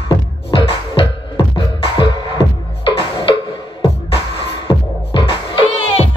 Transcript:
(no speech)